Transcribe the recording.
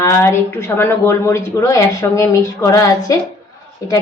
আর একটু সামান্য গোলমরিচ গুঁড়ো একসঙ্গে মিক্স করা আছে। এটা।